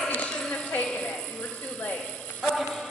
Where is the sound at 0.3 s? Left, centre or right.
Left.